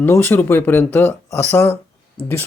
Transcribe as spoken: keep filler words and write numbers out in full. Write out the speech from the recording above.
नऊशे रुपयेपर्यंत असा दिसून.